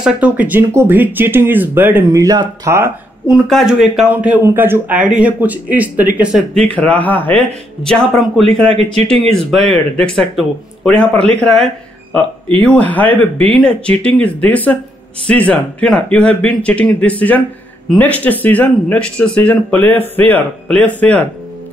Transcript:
सकते हो कि जिनको भी cheating is bad मिला था उनका जो अकाउंट है, उनका जो आईडी है कुछ इस तरीके से दिख रहा है, जहां पर हमको लिख रहा है कि cheating is bad, देख सकते हो। और यहां पर लिख रहा है you have been cheating is this season, ठीक है ना, you have been cheating this season, next season play fair, play fair.